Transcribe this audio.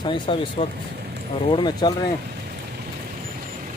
साईं साहब इस वक्त रोड में चल रहे हैं।